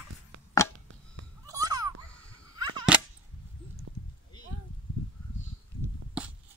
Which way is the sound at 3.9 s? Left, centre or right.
Right.